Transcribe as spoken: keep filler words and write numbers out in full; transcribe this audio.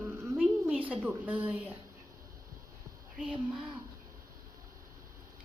ไม่มีสะดุดเลยอะ เรียบมาก